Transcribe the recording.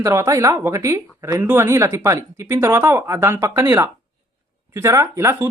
తర్వాత ఇలా 1 2 అని ఇలా తిప్పాలి. తిప్పిన తర్వాత దాని పక్కన ఇలా చూసారా, ఇలా.